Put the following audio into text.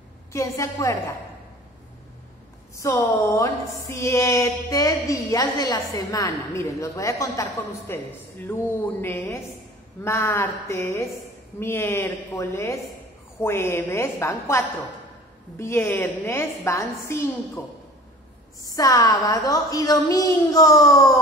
¿Quién se acuerda? Son 7 días de la semana. Miren, los voy a contar con ustedes. Lunes, martes, miércoles, jueves, van 4. Viernes van 5. Sábado y domingo.